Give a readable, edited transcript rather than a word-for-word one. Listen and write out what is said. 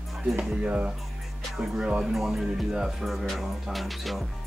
Did the grill. I've been wanting to do that for a very long time, so.